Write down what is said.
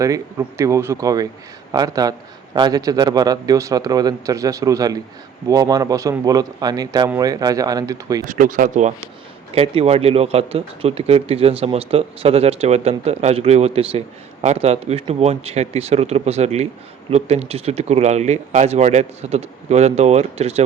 तरी नृपती बहु सुखावे. अर्थात राजाच्या दरबारात दिवसरात्र वेदांत चर्चा सुरू झाली. बुवा मनापासून बोलत आणि त्यामुळे राजा आनंदित होई. श्लोक सातवा. ख्याती वाढली लोकात, स्तुती करीती जन समस्त, सदा चर्चा वेदांत राजगृही होतेसे. अर्थात विष्णुबुवांची ख्याती सर्वत्र पसरली. लोक त्यांची स्तुती करू लागले. राजवाड्यात सतत वेदांतावर चर्चा.